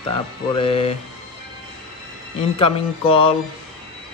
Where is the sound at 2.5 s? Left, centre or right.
Centre.